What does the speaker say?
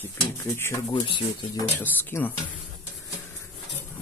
Теперь кочергой все это дело сейчас скину.